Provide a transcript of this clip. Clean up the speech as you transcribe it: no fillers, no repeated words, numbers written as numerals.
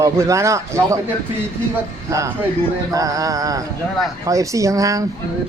เพื่อนว่าเนาะ เราเป็น FC ที่ว่าอยากช่วยดูแลน้อง ใช่ไหมล่ะ เขา FC ห่างๆ